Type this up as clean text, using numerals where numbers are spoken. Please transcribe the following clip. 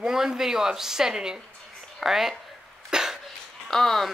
One video I've said it in. Alright?